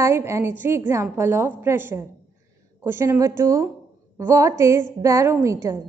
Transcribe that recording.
Any three example of pressure. Question number 2. What is barometer?